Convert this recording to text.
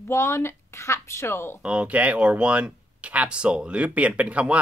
One capsule. โอเค or one capsule หรือเปลี่ยนเป็นคำว่า